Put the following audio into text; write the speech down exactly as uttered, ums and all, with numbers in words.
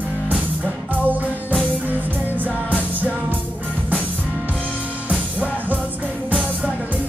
Where all the ladies' names are Jones. Where husband works like a